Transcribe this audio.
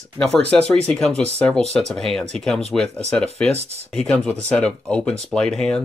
Now for accessories, he comes with several sets of hands. He comes with a set of fists. He comes with a set of open splayed hands.